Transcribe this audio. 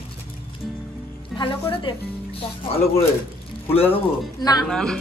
ভালো করে দেখ, ভালো করে খুলে দেখাবো? না।